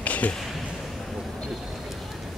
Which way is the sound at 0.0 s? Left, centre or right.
Left.